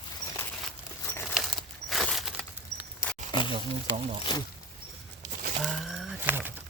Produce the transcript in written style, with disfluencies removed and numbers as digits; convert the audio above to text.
ดอกหนึ่งสองดอก ป๊าดพี่น้อง